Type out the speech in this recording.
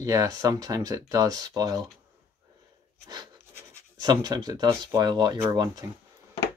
Yeah, sometimes it does spoil. Sometimes it does spoil what you were wanting.